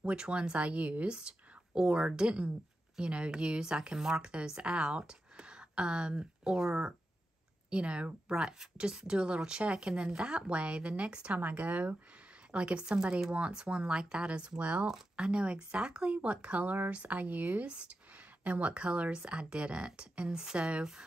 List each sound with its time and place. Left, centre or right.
0.0 s speech: centre
11.3 s speech: right; by 21.0 s centre